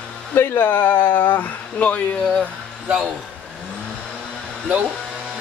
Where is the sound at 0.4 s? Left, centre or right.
Left.